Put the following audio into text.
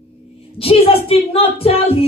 Jesus did not tell him.